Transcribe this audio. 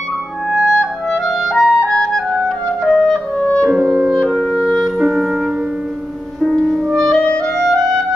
(no speech)